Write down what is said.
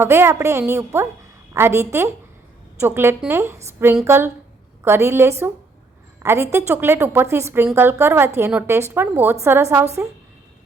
હવે આપણે એની ઉપર આ રીતે ચોકલેટને સ્પ્રિંકલ કરી લેશું. આ રીતે ચોકલેટ ઉપરથી સ્પ્રિંકલ કરવાથી એનો ટેસ્ટ પણ બહુ જ સરસ આવશે.